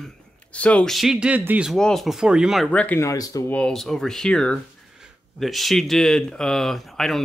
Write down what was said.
So she did these walls before. You might recognize the walls over here that she did, I don't